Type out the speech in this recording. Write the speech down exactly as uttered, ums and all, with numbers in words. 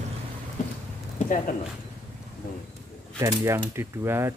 Dan yang di dua.